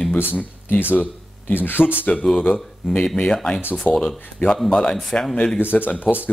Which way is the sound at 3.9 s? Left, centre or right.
Left.